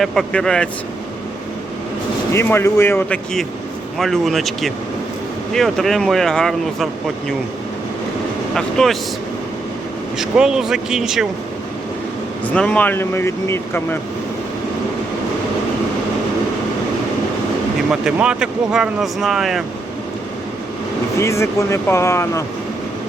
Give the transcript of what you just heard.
Папірець і малює отакі малюночки і отримує гарну зарплатню. А хтось і школу закінчив з нормальними відмітками, і математику гарно знає, і фізику непогано.